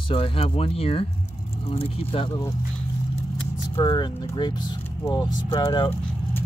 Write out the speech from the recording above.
So I have one here. I'm going to keep that little spur and the grapes will sprout out.